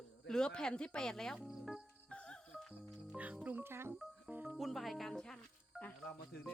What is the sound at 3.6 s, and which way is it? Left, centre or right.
Speech, right.